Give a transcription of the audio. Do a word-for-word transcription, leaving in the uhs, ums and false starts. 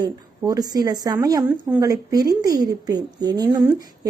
ஒரு சில சமயம் உங்களை பிரிந்து இருப்பேன். எனினும்.